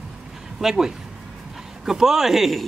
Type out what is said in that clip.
Leg weave. Good boy.